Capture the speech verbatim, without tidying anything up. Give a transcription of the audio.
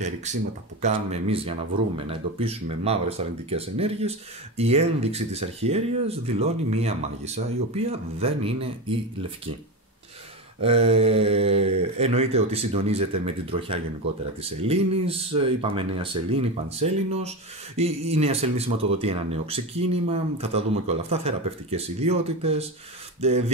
Ριξίματα που κάνουμε εμείς για να βρούμε, να εντοπίσουμε μαύρες αρνητικές ενέργειες, η ένδειξη της αρχιέρειας δηλώνει μία μάγισσα, η οποία δεν είναι η λευκή. Ε, εννοείται ότι συντονίζεται με την τροχιά γενικότερα της Σελήνης, είπαμε νέα σελήνη, πανσέλινος, η, η νέα σελήνη σηματοδοτεί ένα νέο ξεκίνημα, θα τα δούμε και όλα αυτά, θεραπευτικές ιδιότητες, ε,